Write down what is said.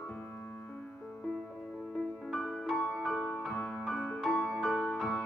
(no speech)